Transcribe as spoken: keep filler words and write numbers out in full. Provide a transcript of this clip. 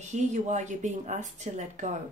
Here you are, you're being asked to let go.